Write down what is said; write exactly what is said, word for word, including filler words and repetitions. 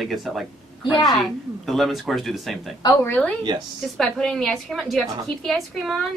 It gets that like crunchy. Yeah. The lemon squares do the same thing. Oh, really? Yes. Just by putting the ice cream on? Do you have to Uh-huh. keep the ice cream on?